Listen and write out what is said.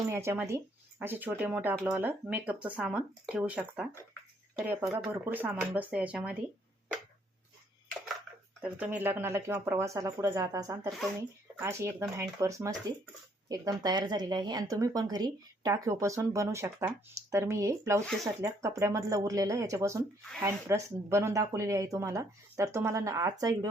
तुम्ही याच्यामध्ये असे छोटे मोठं आपलंवालं मेकअपचं सामान ठेवू शकता. तर हे बघा, भरपूर सामान बसतं याच्यामध्ये. तर तुम्ही लग्नाला किंवा प्रवासाला कुठं जात असाल तर तुम्ही अशी एकदम हँड पर्स मस्ती एकदम तयार झालेली आहे आणि तुम्ही पण घरी टाकीवपासून बनवू शकता. तर मी हे ब्लाऊज पीसातल्या कपड्यामधलं उरलेलं याच्यापासून हँड पर्स बनवून दाखवलेली आहे तुम्हाला. तर तुम्हाला आजचा व्हिडिओ.